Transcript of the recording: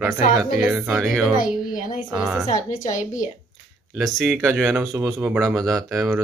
पराठा ही खाती है खाने बनाई हुई है ना, इस वजह से साथ में चाय भी है। लस्सी का जो है ना सुबह सुबह बड़ा मज़ा आता है और।